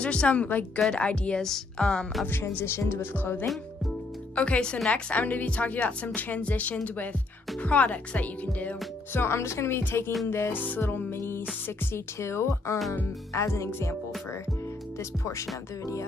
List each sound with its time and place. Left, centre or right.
0.0 s a woman's voice: left
1.4 s speech: centre
2.6 s music: left
4.4 s a woman's voice: left
5.1 s a woman's voice: left
9.1 s speech: left
10.5 s music: left
12.2 s speech: left
13.5 s speech: left
15.0 s speech: left